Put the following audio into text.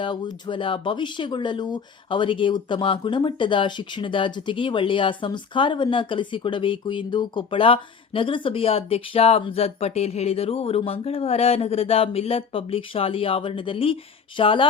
ಉಜ್ವಲ ಭವಿಷ್ಯಗೊಳ್ಳಲು ಅವರಿಗೆ ಉತ್ತಮ ಗುಣಮಟ್ಟದ ಶಿಕ್ಷಣದ ಜೊತೆಗೆ ಒಳ್ಳೆಯ ಸಂಸ್ಕಾರವನ್ನು ಕಲಿಸಿಕೊಡಬೇಕು ಎಂದು ಕೊಪ್ಪಳ ನಗರಸಭೆಯ ಅಧ್ಯಕ್ಷ ಅಮ್ಜದ್ ಪಟೇಲ್ ಹೇಳಿದರು. ಅವರು ಮಂಗಳವಾರ ನಗರದ ಮಿಲ್ಲತ್ ಪಬ್ಲಿಕ್ ಶಾಲೆಯ ಆವರಣದಲ್ಲಿ ಶಾಲಾ